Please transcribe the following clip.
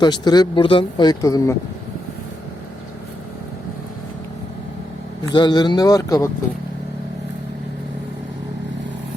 Taşları hep buradan ayıkladım ben. Üzerlerinde var kabakları.